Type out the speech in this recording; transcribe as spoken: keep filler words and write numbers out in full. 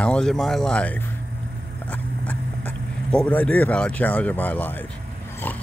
Challenge in my life. What would I do if I had a challenge in my life?